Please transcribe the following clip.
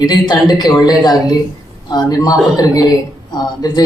ಇಡೀ ತಂಡಕ್ಕೆ ಒಳ್ಳೆಯದಾಗಲಿ, ನಿರ್ಮಾಪಕರಿಗೆ, ನಿರ್ದೇಶಕ.